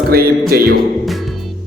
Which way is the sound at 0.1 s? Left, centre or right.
Right.